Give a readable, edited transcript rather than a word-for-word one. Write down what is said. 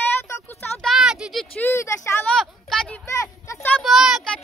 Eu tô com saudade de ti, deixa louca de ver essa boca.